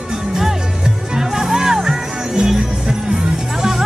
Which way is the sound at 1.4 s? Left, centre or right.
Centre.